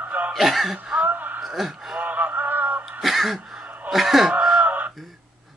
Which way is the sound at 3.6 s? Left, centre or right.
Right.